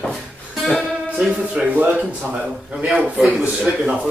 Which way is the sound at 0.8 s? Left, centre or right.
Centre.